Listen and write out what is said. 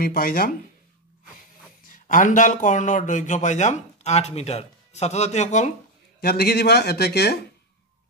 পাই যাম আনডাল কৰ্ণৰ দৈৰ্ঘ্য পাই যাম 8 মিটাৰ। ছাত্ৰ ছাত্ৰীসকল, ইয়াত লিখি দিবা এতেকে।